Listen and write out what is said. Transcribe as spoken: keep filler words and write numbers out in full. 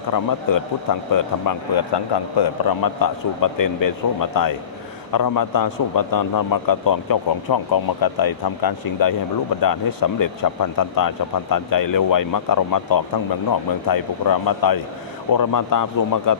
รมะเติดพุทธังเปิดธรรมังเปิดสังฆังเปิดปรมตะสุปเตนเบโสมะไต อรมาตาสุปตานธรรมกตองเจ้าของช่องกองมกไตทำการสิ่งใดให้บรรลุบันดาลให้สำเร็จฉับพลันทันตาฉับพลันทันใจเร็วไวมักอรมตอกทั้งเมืองนอกเมืองไทยปุกรามาไตโอรมาตาสุมก